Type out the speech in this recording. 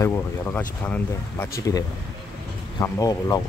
아이고, 여러 가지 파는데 맛집이래요. 한번 먹어보려고.